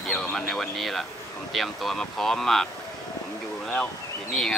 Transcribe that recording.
เดียวกับมันในวันนี้แหละผมเตรียมตัวมาพร้อมมาก ผมอยู่แล้วอยู่นี่ไง